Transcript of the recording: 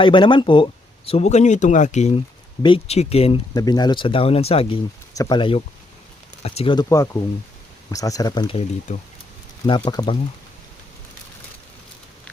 Iba naman po, subukan nyo itong aking baked chicken na binalot sa dahon ng saging sa palayok. At sigurado po akong masasarapan kayo dito. Napakabango.